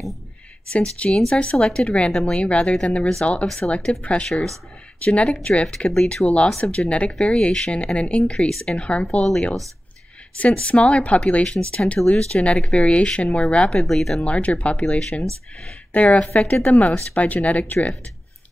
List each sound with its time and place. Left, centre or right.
0.7 s speech: left
13.8 s speech: centre
14.2 s speech: left